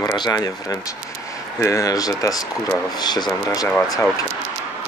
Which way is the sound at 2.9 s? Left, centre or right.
Left.